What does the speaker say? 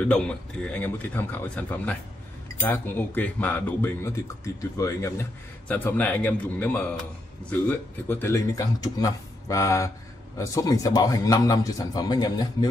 Đồng thì anh em có thể tham khảo cái sản phẩm này, giá cũng ok mà độ bền nó thì cực kỳ tuyệt vời anh em nhé. Sản phẩm này anh em dùng nếu mà giữ thì có thể lên đến cả hàng chục năm, và shop mình sẽ bảo hành 5 năm cho sản phẩm anh em nhé. Nếu